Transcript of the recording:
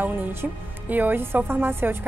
UNIT e hoje sou farmacêutica.